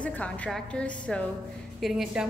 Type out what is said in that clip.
A contractor, so getting it done.